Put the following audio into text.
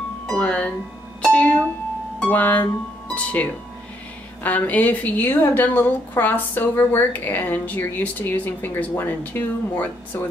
1, 2, 1, 2. If you have done a little crossover work and you're used to using fingers 1 and 2 more so